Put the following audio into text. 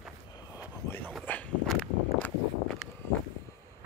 やばいな、これ。